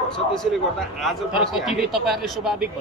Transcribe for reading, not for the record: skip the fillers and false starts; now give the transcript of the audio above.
त्यसैले गर्दा आज तर कतिपय तपाईँहरूले स्वाभाविक।